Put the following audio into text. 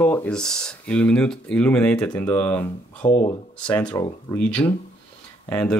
Is illuminated in the whole central region, and the